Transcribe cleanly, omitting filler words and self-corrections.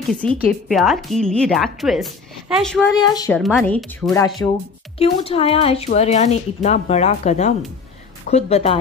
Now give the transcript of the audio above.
किसी के प्यार की लीड एक्ट्रेस ऐश्वर्या शर्मा ने छोड़ा शो। क्यों उठाया ऐश्वर्या ने इतना बड़ा कदम, खुद बताएं।